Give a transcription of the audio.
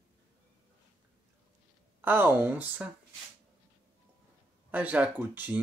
A onça, a jacutinga.